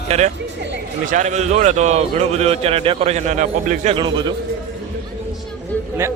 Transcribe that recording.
અત્યારે તમે ચારે બધું જોવો ને તો ઘણું બધું અત્યારે ડેકોરેશન અને પબ્લિક છે ઘણું બધું. ને.